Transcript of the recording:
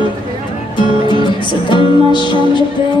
C'est dans ma chambre, je peux.